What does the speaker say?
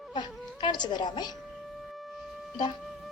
വാ, കാണിച്ചു തരാമേ. ദാ.